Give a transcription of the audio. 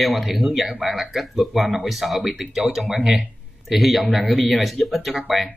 Mà Thiện hướng dẫn các bạn là cách vượt qua nỗi sợ bị từ chối trong bán hàng. Thì hy vọng rằng cái video này sẽ giúp ích cho các bạn.